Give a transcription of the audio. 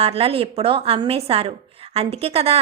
పార్లర్లు ఎప్పుడో అమ్మేశారు. అందుకే కదా.